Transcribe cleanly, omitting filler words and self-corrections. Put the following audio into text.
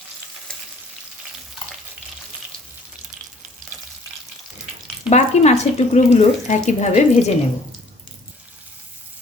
বাকি মাছের টুকরোগুলো একইভাবে ভেজে নেব।